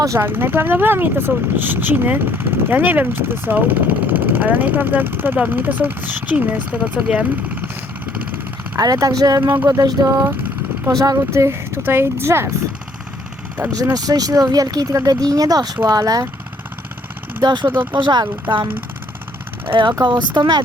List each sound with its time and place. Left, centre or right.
0.2 s speech: right
8.7 s speech: right
11.3 s speech: right
13.6 s speech: right
13.9 s speech: right
17.4 s speech: right
17.7 s speech: right
18.0 s speech: right
19.6 s speech: right
20.1 s speech: right